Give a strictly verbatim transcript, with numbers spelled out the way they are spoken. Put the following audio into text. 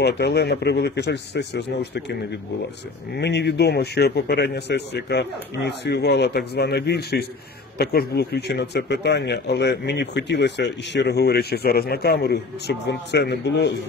Але, на превеликий жаль, сесія знову ж таки не відбулася. Мені відомо, що попередня сесія, яка ініціювала так звана більшість, також було включено це питання, але мені б хотілося, і щиро говорячи зараз на камеру, щоб це не було.